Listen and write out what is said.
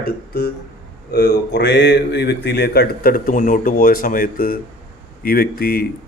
അടുത്ത് കുറേ ഈ വ്യക്തിയിലേക്ക് അടുത്തടുത്ത് മുന്നോട്ട് പോയ സമയത്ത് ഈ വ്യക്തി.